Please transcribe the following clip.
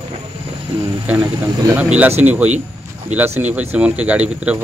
କାହିଁକି କି ତାଙ୍କର ନାଁ ବିଲାସିନୀ ଭୋଇ, ବିଲାସିନୀ ଭୋଇ ସେମାନକେ ଗାଡ଼ି ଭିତରେ।